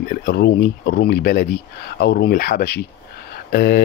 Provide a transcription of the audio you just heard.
الرومي البلدي أو الرومي الحبشي.